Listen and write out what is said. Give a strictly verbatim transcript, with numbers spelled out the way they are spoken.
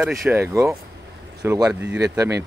Cieco, se lo guardi direttamente.